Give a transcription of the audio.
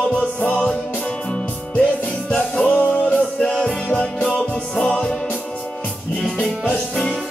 Globus heut. Das ist der Chorus, der über den Globus heut. Ich denk, verspielt.